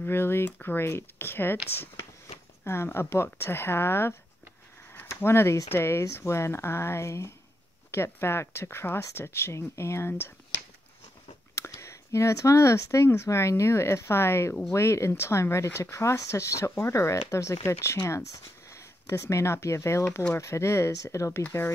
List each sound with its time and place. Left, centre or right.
0.0 s speech: left
2.6 s speech: left
5.2 s speech: left
11.5 s speech: left
21.4 s speech: left